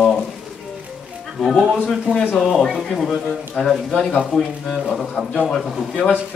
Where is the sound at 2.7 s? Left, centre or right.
Centre.